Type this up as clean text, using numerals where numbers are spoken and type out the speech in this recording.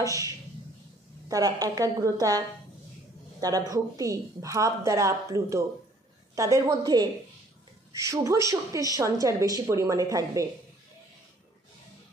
তারা একাগ্রতা, তারা ভক্তি ভাব দ্বারা আপ্লুত, তাদের মধ্যে শুভ শক্তির সঞ্চার বেশি পরিমাণে থাকবে।